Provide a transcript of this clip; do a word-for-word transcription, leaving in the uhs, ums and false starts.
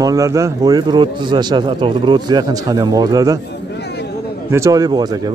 Mollardan bo'yi bir o'ttiz atrofida, bir o'ttizga yaqin chiqadigan bo'g'ozlardan. Necha oylik bo'g'oz aka?